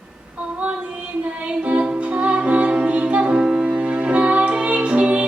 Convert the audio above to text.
어느 날 나타난 네가 나를.